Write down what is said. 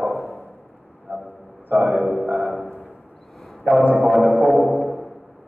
So Galaxy by default.